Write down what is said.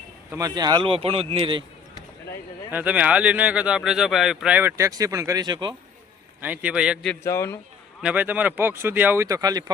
તમારે ત્યાં હાલવો પણ જ નહીં રહી. અને તમે હાલી નહીં કરો તો આપણે જો ભાઈ આવી પ્રાઇવેટ ટેક્સી પણ કરી શકો. અહીંથી ભાઈ એક્ઝિટ જવાનું ને ભાઈ તમારે પગ સુધી આવવું હોય તો ખાલી.